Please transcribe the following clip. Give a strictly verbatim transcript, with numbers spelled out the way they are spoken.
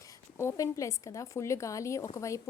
Open place కదా, full గాలి ఒకవైపు.